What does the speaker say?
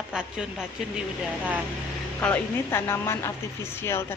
Racun-racun di udara. Kalau ini tanaman artifisial.